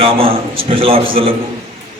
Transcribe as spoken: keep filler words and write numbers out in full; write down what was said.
గ్రామ స్పెషల్ ఆఫీసర్లకు.